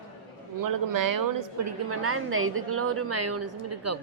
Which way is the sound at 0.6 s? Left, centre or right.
Right.